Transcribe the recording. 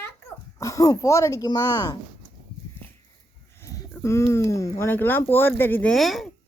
போர் அடிக்குமா? உனக்கெல்லாம் போர் தெரியுது.